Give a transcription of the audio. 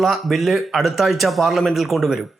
Bill അടുത്ത ആഴ്ച പാർലമെന്റിൽ കൊണ്ടുവരും.